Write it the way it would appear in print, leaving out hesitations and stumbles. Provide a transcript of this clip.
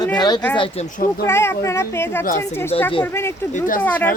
Varieties item, সব ধরনের টুকরাই আপনারা পেয়ে যাচ্ছেন। টুকরা আছে কিন্তু। এই যে চেষ্টা করবেন একটু দ্রুত এটা আছে। অর্ডার।